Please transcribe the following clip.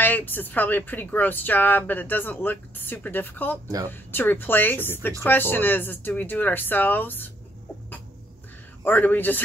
It's probably a pretty gross job, but it doesn't look super difficult to replace. The question is do we do it ourselves? Or do we just